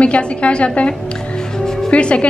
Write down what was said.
में क्या सिखाया जाता है। फिर सेकंड।